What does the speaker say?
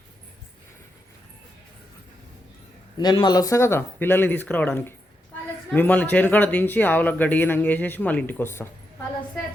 నేను మళ్ళీ వస్తా కదా పిల్లల్ని తీసుకురావడానికి. మిమ్మల్ని చేనుకాడ దించి ఆవులకు గడిగినంగా వేసేసి మళ్ళీ ఇంటికి వస్తా. వాళ్ళు వస్తే.